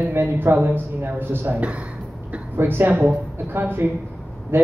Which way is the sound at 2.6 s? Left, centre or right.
Right.